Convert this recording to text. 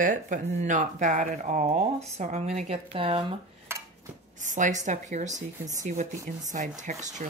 But not bad at all. So I'm gonna get them sliced up here so you can see what the inside texture